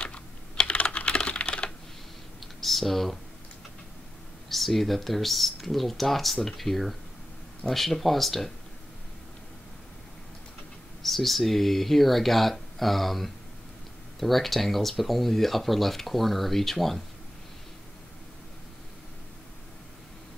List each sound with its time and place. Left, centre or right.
0.0 s typing: left
2.4 s typing: centre
4.5 s speech: centre
11.0 s speech: centre